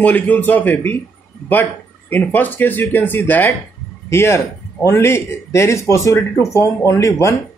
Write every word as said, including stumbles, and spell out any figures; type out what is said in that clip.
Molecules of A B, but in first case you can see that here only there is possibility to form only one.